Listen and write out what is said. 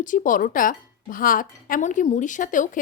লুচি, পরোটা, ভাত, এমনকি মুড়ির সাথেও।